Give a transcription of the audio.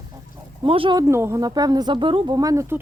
Може, одного, напевне, заберу, бо в мене тут.